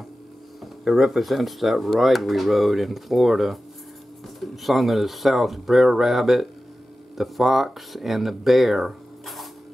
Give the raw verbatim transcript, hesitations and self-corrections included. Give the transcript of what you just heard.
It represents that ride we rode in Florida. Song of the South, Brer Rabbit, the Fox, and the Bear.